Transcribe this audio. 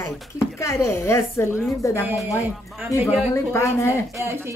Que cara é essa linda da mamãe? E vamos limpar, né?